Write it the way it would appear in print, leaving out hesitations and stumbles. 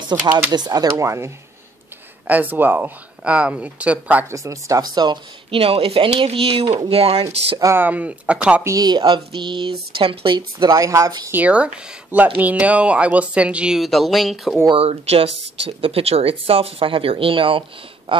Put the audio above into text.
Also have this other one as well to practice and stuff. So, you know, if any of you want a copy of these templates that I have here, let me know. I will send you the link or just the picture itself if I have your email.